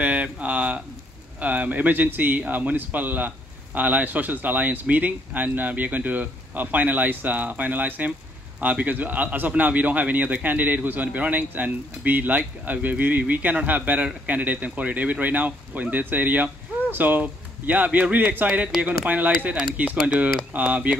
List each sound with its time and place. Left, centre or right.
0.0 s a man's voice: right